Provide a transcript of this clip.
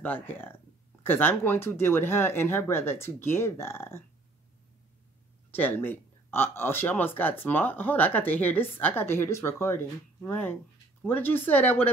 Back here. Because I'm going to deal with her and her brother together. Tell me. Oh, she almost got smart. Hold on, I got to hear this. I got to hear this recording. Right. What did you say that would have